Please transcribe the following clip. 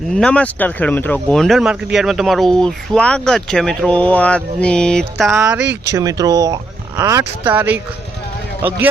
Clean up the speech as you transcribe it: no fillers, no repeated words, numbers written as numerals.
નમસ્કાર ખેડૂત મિત્રો, ગોંડલ માર્કેટ યાર્ડમાં તમારું સ્વાગત છે. મિત્રો, આજની તારીખ છે મિત્રો 8 તારીખ 11.